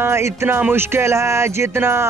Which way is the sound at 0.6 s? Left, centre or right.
Right.